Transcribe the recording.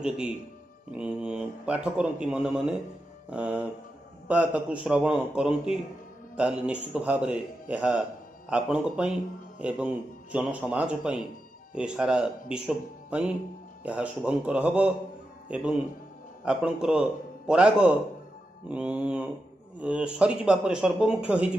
ଯଦି ପାଠ କରନ୍ତି ମନେ ମନେ ବା ତାକୁ ଶ୍ରବଣ କରନ୍ତି, ତାହେଲେ ନିଶ୍ଚିତ ଭାବରେ ଏହା ଆପଣଙ୍କ ପାଇଁ ଏବଂ ଜନସମାଜ ପାଇଁ, ଏ ସାରା ବିଶ୍ୱ ପାଇଁ ଏହା ଶୁଭଙ୍କର ହେବ ଏବଂ ଆପଣଙ୍କର ପରାଗ ସରିଯିବା ପରେ ସର୍ବମୁଖ୍ୟ ହେଇଯିବ।